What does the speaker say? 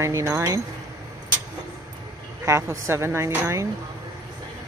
99, half of $7.99.